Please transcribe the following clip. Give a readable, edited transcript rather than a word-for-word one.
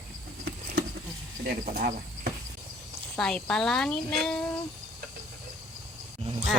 แดงหรือปลาร้าป่ะ ใส่ปลาร้านิดนึง